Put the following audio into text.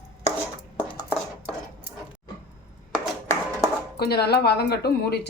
கொஞ்சம் நல்லா வதங்கட்டும், மூடி.